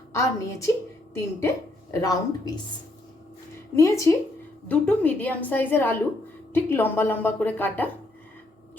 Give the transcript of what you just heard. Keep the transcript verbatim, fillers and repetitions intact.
আর নিয়েছি তিনটে round piece. নিয়েছি দুটো মিডিয়াম সাইজের আলু, ঠিক লম্বা লম্বা করে কাটা।